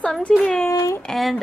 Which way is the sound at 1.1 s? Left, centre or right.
Centre.